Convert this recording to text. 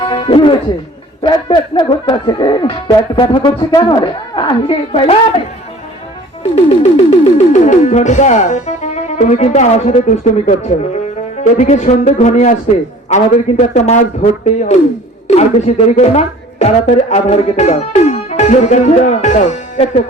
কি হয়েছে? পেট ব্যথা করতেছে রে। পেট ব্যথা করছে কেন? আরে ভাই। ঝন্টুদা, তুমি কিন্তু আমার সাথে দুষ্টুমি করছো। এদিকে সন্ধ্যে ঘনিয়ে আসছে, আমাদের কিন্তু একটা মাছ ধরতেই হবে। আর বেশি দেরি করো না, তাড়াতাড়ি আধার কেটে দাও। ঠিক আছে? দাও। একটা।